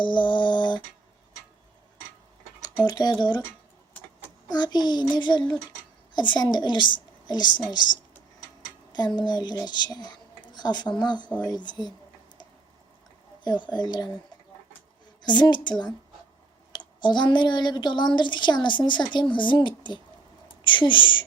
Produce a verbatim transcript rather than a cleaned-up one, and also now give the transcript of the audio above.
Allah. Ortaya doğru. Abi ne güzel loot. Hadi sen de ölürsün. Ölürsün ölürsün. Ben bunu öldüreceğim. Kafama koydum. Yok, öldüremem. Hızım bitti lan. Adam beni öyle bir dolandırdı ki anasını satayım, hızım bitti. Çüş.